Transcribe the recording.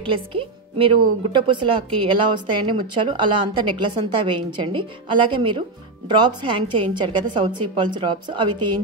నెక్లెస్కి మీరు గుట్టపూసలకి ఎలా వస్తాయండి ముత్యాలు, అలా అంతా నెక్లెస్ అంతా వేయించండి. అలాగే మీరు డ్రాప్స్ హ్యాంగ్ చేయించారు కదా, south sea pearls drops, అవి.